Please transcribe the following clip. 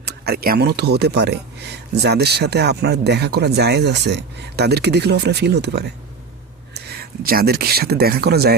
আর এমনও তো হতে পারে যাদের সাথে আপনার দেখা করা জায়েজ আছে তাদেরকে দেখলেও আপনার ফিল হতে পারে। যাদের সাথে দেখা করা যায়।